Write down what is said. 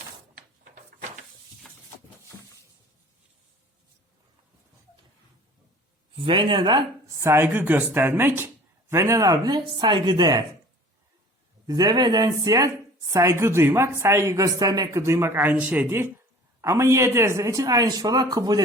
Veneral saygı göstermek, venerable saygıdeğer. Reverensiel saygı duymak, saygı göstermekle duymak aynı şey değil. Ama YDS için aynı şey olarak kabul.